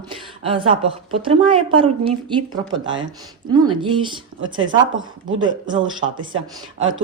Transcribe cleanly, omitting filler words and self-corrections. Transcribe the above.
Запах потримає пару днів і пропадає. Ну, надіюсь, цей запах буде залишатися.